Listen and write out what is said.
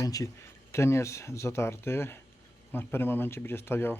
Ten jest zatarty. On w pewnym momencie będzie stawiał.